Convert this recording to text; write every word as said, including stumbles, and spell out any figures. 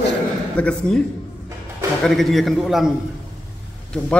Tegas ni makanya ke jingya kenduk lang jong.